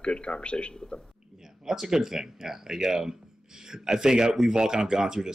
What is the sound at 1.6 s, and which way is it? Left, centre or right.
Speech, centre.